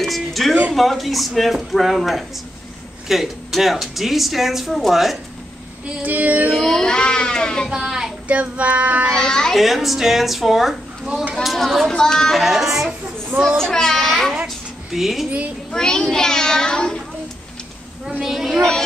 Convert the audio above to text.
It's do monkeys sniff brown rats? Okay, now D stands for what? Do. Divide. Divide. M stands for? Multiply. S. Subtract. B. Bring down. Remainder.